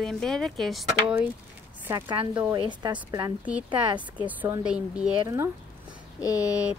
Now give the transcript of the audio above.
Pueden ver que estoy sacando estas plantitas que son de invierno.